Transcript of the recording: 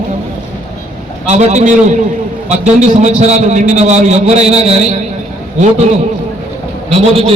కాబట్టి మీరు 18 సంవత్సరాలు నిండిన వారు ఎవరైనా కానీ ఓటును నమోదు.